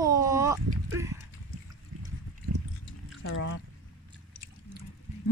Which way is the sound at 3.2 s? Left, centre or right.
Left.